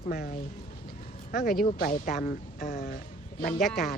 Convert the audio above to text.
มาย เฮาก็อยู่ไปตามบรรยากาศ